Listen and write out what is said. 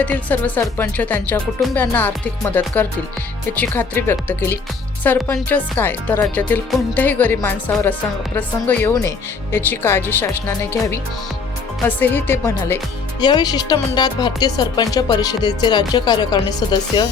राज्यातील सर्व सरपंच त्यांच्या कुटुंबियांना आर्थिक मदत करतील याची खात्री व्यक्त केली. सरपंचच काय तर राज्यातील कोणत्याही गरीब माणसावर प्रसंग येऊ नये याची काळजी शासनाने घ्यावी, असेही ते म्हणाले. यावेळी शिष्टमंडळात भारतीय सरपंच परिषदेचे राज्य कार्यकारिणी सदस्य.